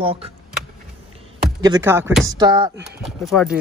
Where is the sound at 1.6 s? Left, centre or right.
Centre.